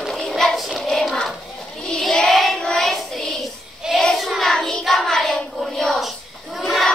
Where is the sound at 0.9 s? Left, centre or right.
Centre.